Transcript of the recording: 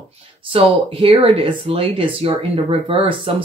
So here it is, ladies, you're in the reverse. Some